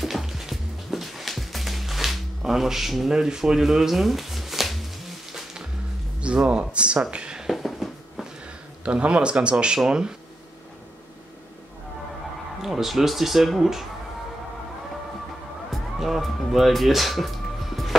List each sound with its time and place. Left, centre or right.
0.0 s music: centre
3.1 s speech: centre
5.3 s music: centre
6.2 s speech: right
7.4 s a sound: centre
8.8 s speech: right
12.6 s speech: centre
15.7 s music: centre